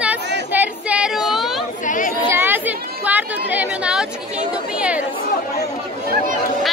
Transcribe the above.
Terceiro, SESI. Quarto, Grêmio Náutico. E quinto, Pinheiros.